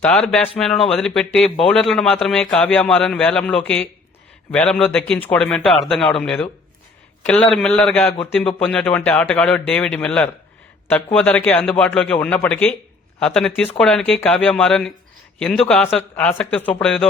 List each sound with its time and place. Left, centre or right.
0.0 s a man's voice: centre